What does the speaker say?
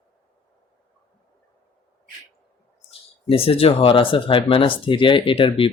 নিচে যে হর আছে 5 মাইনাস 3i, এটার।